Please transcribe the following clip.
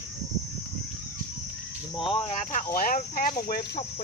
មកថាអោយផែមកវេបឈប់។